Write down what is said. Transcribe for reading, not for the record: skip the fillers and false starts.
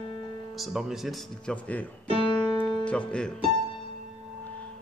So don't miss it. The key of A. Key of A.